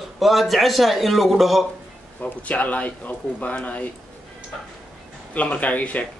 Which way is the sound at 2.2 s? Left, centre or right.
Left.